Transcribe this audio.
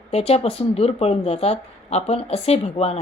त्याच्यापासून दूर पळून जातात. आपण असे भगवान.